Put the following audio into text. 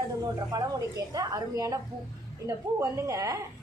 அதுங்கன்ற பழமொழிக்கேற்ற அருமையான பூ. இந்த பூ வந்துங்க.